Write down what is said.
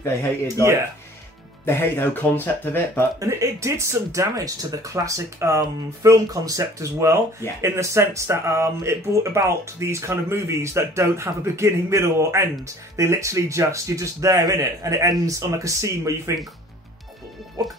They hated, like, they hated the whole concept of it, but... And it did some damage to the classic film concept as well. Yeah. In the sense that it brought about these kind of movies that don't have a beginning, middle or end. They literally just, you're just there in it, and it ends on like a scene where you think, what?